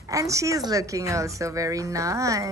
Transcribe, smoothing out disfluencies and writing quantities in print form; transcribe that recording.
And she's looking also very nice.